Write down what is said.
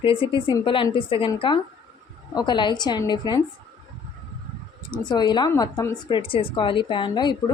Recipe simple అనిపిస్తే కనుక ఒక లైక్ చేయండి ఫ్రెండ్స్. సో ఇలా మొత్తం స్ప్రెడ్ చేసుకోవాలి ప్యాన్లో. ఇప్పుడు.